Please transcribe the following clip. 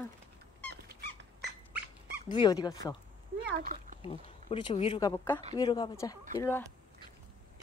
누이 어디 갔어? 누이 어디? 우리 저 위로 가볼까? 위로 가보자. 일로 와.